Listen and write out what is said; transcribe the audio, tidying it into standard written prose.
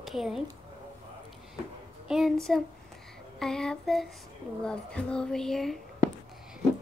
Kaylee. And so I have this love pillow over here.